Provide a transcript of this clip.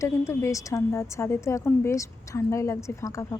এটা কিন্তু বেশ ঠান্ডা, ছাদে তো এখন বেশ ঠান্ডাই লাগছে, ফাঁকা ফাঁকা।